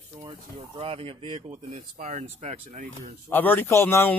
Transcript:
Insurance. You are driving a vehicle with an expired inspection. I need your insurance. I've already called 911.